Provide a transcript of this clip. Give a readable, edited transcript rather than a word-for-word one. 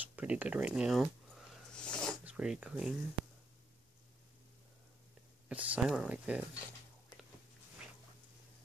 Pretty good right now. It's pretty clean. It's silent like this.